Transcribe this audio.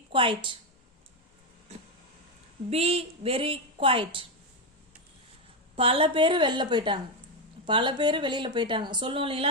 Quiet. Be very quiet. பல பேர் வெளில போயிட்டாங்க, பல பேர் வெளியில் போயிட்டாங்க சொல்லுவோம் இல்லைங்களா?